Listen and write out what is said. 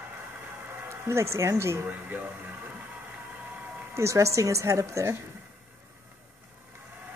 He likes Angie. He's resting his head up there.